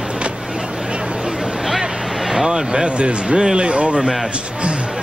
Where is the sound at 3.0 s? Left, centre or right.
Right.